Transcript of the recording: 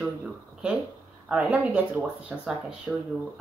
You, okay? All right, let me get to the workstation so I can show you.